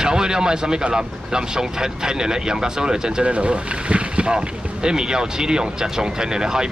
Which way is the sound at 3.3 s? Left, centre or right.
Right.